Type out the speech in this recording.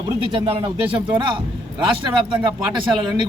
అభివృద్ధి చెందాలన్న ఉద్దేశంతోన రాష్ట్ర వ్యాప్తంగా పాఠశాలలన్నీ.